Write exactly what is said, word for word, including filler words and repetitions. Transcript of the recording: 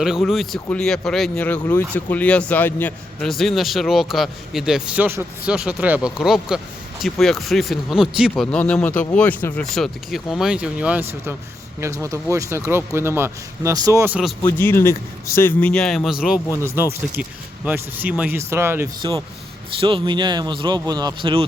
Регулюється колія передня, регулюється колія задня, резина широка, іде все, що, все, що треба. Коробка, типу як в шифінгу, ну, типу, але не мотоблочна вже все, таких моментів, нюансів там, як з мотоблочною коробкою, нема. Насос, розподільник, все вміняємо зроблено, знову ж таки, бачите, всі магістралі, все, все вміняємо зроблено абсолютно.